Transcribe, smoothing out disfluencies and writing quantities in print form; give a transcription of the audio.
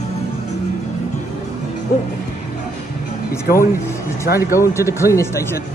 Oh, he's trying to go into the cleaning station.